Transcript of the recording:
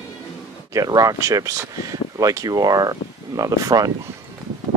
Get rock chips like you are on the front.